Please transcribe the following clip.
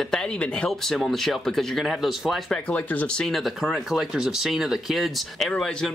That even helps him on the shelf because you're going to have those flashback collectors of Cena, the current collectors of Cena, the kids. Everybody's going to